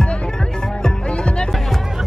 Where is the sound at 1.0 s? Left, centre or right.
Left.